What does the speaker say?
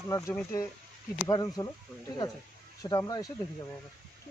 আপনার জমিতে কি ডিফারেন্স হলো, ঠিক আছে, সেটা আমরা এসে দেখে যাবো আবার।